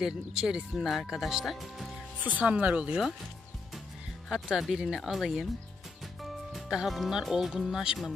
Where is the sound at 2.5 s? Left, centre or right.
Right.